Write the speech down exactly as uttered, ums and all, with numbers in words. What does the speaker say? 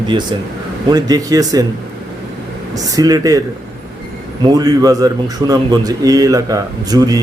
দিয়েছেন। উনি দেখিয়েছেন সিলেটের মৌলভীবাজার এবং সুনামগঞ্জ এই এলাকা, জুড়ি।